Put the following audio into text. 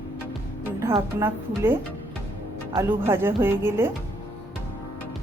ঢাকনা খুলে আলু ভাজা হয়ে গেলে।